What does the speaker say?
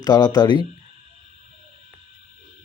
তাড়াতাড়ি।